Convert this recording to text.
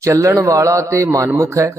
چلن والا تے منمکھ ہے۔